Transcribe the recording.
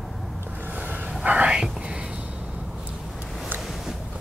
Alright.